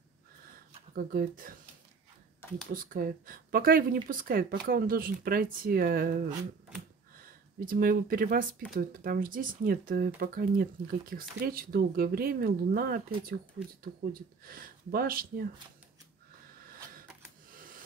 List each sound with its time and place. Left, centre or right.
0.9 s speech: right
2.7 s speech: right
7.6 s speech: right
17.5 s a sound: right